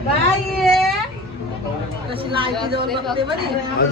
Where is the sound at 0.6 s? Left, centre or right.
Centre.